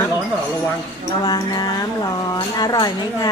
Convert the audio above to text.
ร้อนเปล่าระวัง ระวังน้ำร้อน อร่อยไหมคะ?